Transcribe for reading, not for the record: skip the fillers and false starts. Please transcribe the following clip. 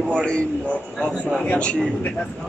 Body of Machine.